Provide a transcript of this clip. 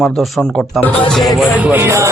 দর্শন করতাম। তো বাবা একটু আশীর্বাদ।